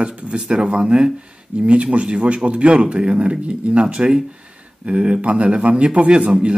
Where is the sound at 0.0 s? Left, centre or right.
Right.